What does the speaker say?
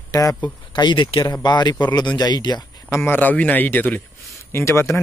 Tap ಕೈ ದೆಕ್ಕೆರ ಬಾರಿ ಪೊರ್ಲದೊಂಜಿ idea, ನಮ್ಮ ರವಿನ ಐಡಿಯಾ ತುಲಿ. ಇಂಚ ಬತ್ತನ.